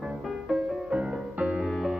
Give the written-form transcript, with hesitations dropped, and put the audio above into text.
(no speech)